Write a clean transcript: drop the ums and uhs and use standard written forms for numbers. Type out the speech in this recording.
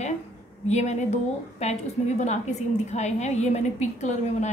ये मैंने दो पैच उसमें भी बना के सेम दिखाए हैं। ये मैंने पिंक कलर में बनाया।